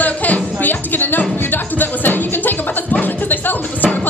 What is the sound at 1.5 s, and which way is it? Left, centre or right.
Music, left.